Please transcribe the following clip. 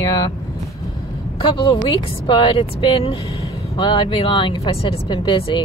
A couple of weeks, but it's been, well, I'd be lying if I said it's been busy.